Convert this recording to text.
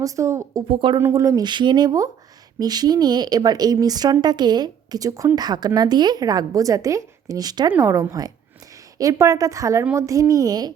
সমস্ত উপকরণগুলো মিশিয়ে নেব। মিশিয়ে নিয়ে এবার এই মিশ্রণটাকে কিছুক্ষণ ঢাকনা দিয়ে রাখবো যাতে জিনিসটা নরম হয়। এরপর একটা থালার মধ্যে নিয়ে।